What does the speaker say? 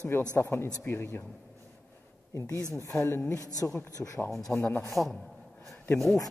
Wir uns davon inspirieren, in diesen Fällen nicht zurückzuschauen, sondern nach vorn, dem Ruf.